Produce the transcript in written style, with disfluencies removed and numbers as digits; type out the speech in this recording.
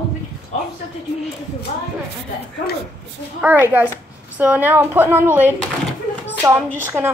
All the stuff that you need to survive that summer. Alright guys, so now I'm putting on the lid. So I'm just gonna